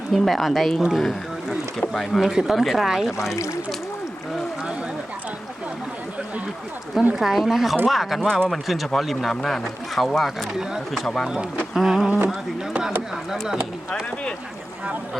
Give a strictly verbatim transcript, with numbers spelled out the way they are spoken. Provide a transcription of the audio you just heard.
ยิ่งใบอ่อนได้ยิ่งดี อ่าก็คือเก็บใบมา นี่คือต้นไคร้ เด็ดมาจากใบ ต้นไคร้นะคะ เขาว่ากันว่าว่ามันขึ้นเฉพาะริมน้ำน่านนะเขาว่ากันก็คือชาวบ้านบอก อืม นี่